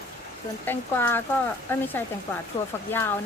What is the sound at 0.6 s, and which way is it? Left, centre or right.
Speech, centre.